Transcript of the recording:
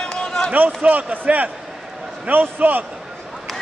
Não solta, César. Não solta.